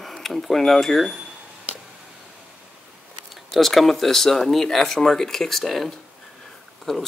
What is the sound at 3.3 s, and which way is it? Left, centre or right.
Speech, centre.